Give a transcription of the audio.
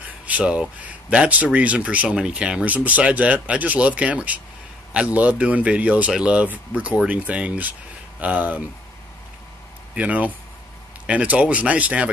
So that's the reason for so many cameras. And besides that, I just love cameras. I love doing videos. I love recording things, you know, and it's always nice to have a